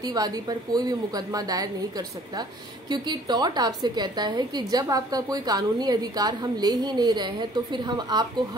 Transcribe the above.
प्रतिवादी पर कोई भी मुकदमा दायर नहीं कर सकता, क्योंकि टॉर्ट आपसे कहता है कि जब आपका कोई कानूनी अधिकार हम ले ही नहीं रहे हैं तो फिर हम आपको